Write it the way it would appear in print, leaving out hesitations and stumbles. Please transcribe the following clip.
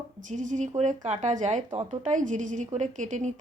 ঝিরিঝিরি করে কাটা যায় ততটাই ঝিরিঝিরি করে কেটে নিতে।